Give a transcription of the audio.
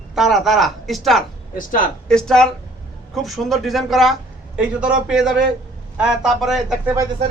তারা তারা star. Star. Star, খুব সুন্দর ডিজাইন করা, এই জুতাটাও পেয়ে যাবে। হ্যাঁ, তারপরে দেখতে পাইতেছেন।